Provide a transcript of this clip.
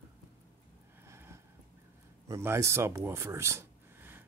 With my subwoofers.